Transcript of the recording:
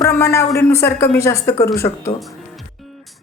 प्रमाण आवडीनुसार कमी जास्त करू शकतो.